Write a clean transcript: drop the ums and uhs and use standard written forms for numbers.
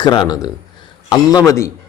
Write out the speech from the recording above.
ദിക്റാണത്. അല്ല മതി.